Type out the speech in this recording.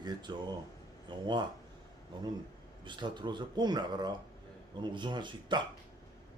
얘기했죠. 영화, 너는 미스터 트롯에 꼭 나가라. 너는 우승할 수 있다.